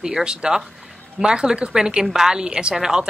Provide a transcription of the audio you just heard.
Die eerste dag. Maar gelukkig ben ik in Bali en zijn er altijd